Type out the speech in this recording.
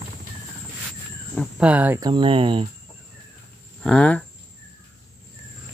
Apa ikam nih? Hah?